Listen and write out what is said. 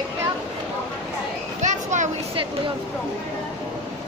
That's why we said Leon's problem.